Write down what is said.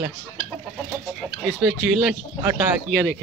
इस पे चील ने अटैक किया, देखे।